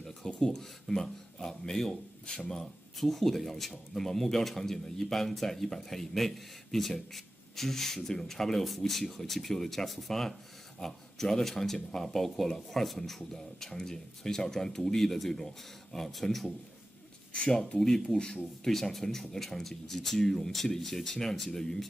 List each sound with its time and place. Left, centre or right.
0.4 s speech: centre
17.3 s speech: left
17.7 s speech: centre